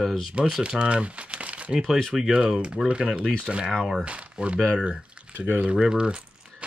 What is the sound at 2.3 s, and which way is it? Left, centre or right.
Speech, centre.